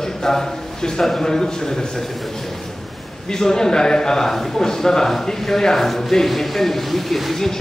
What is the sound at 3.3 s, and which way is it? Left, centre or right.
A man's voice, left.